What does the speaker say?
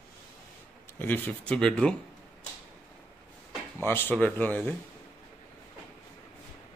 ఇది fifth bedroom, master bedroom ఇది.